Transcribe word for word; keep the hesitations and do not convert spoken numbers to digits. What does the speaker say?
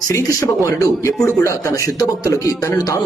శ్రీకృష్ణ భగవానుడు ఎప్పుడు కూడా తన శుద్ధ భక్తులకి తనను తాను.